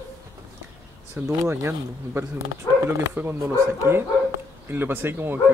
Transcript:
Se anduvo dañando, me parece mucho. Creo que fue cuando lo saqué y le pasé como que.